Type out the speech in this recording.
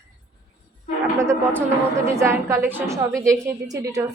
আপনাদের পছন্দ মতো ডিজাইন, কালেকশন সবই দেখিয়ে দিচ্ছি ডিটেলস।